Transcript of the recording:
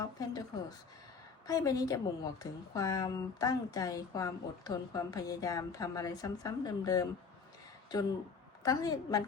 Pentacles ไพ่ใบนี้จะบ่งบอกถึงความตั้งใจ ความอดทน ความพยายามทำอะไรซ้ำๆเดิมๆ จนทั้งที่มัน